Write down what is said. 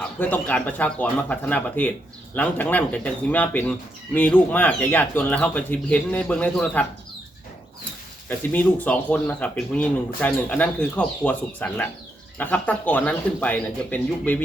เพื่อต้องการประชากรมาพัฒนาประเทศ หลังจากนั้นก็จังสิมาเป็นมีลูกมากจะยากจนแล้วเขาก็สิเห็นในเบิ่งในโทรทัศน์ ก็สิมีลูกสองคนนะครับเป็นผู้หญิงหนึ่งผู้ชายหนึ่งอันนั้นคือครอบครัวสุขสันต์แหละนะครับถ้าก่อนนั้นขึ้นไปนะจะเป็นยุคเบบี้